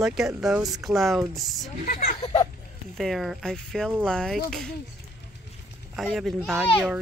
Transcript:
Look at those clouds there. I feel like I am in Baguio or